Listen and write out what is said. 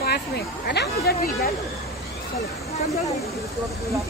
पास में है ना, उधर ठीक है। चलो।